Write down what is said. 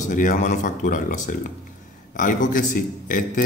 Sería manufacturarlo, hacerlo. Algo que sí, este